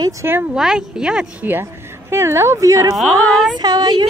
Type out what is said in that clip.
HMY Yacht here. Hello, beautiful. Hi. How are you?